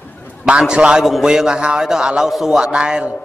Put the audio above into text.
បានឆ្លើយវង្វេងឲ្យហើយទៅឥឡូវសួរអដែល។